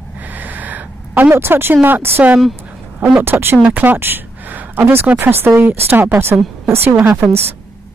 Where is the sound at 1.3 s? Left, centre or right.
Right.